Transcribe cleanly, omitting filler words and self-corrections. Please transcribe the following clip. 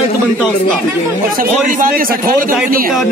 बनता उसका। और इसमें कठोर दायित्व का।